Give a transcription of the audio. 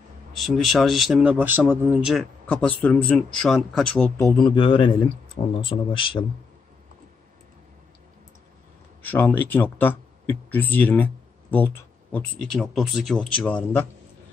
Şimdi şarj işlemine başlamadan önce kapasitörümüzün şu an kaç volt olduğunu bir öğrenelim. Ondan sonra başlayalım. Şu anda 2.320 volt, 2.32 volt civarında.